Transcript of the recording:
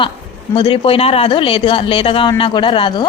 ముదిరిపోయినా రాదు, లేతగా ఉన్నా కూడా రాదు.